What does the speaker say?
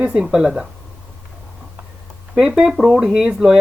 Simple ಅದ. Pepe proved his.